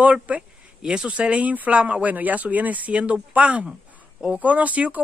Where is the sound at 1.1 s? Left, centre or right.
Right.